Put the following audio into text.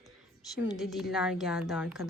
Şimdi diller geldi arkadaşlar.